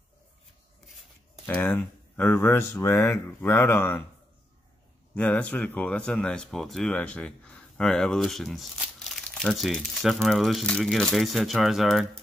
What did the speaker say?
And a reverse rare Groudon. Yeah, that's really cool. That's a nice pull too, actually. Alright, Evolutions. Let's see. Stuff from Evolutions. We can get a base set Charizard.